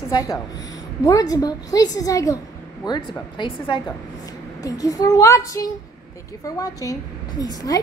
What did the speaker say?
I go. Words about places I go. Words about places I go. Thank you for watching. Thank you for watching. Please like.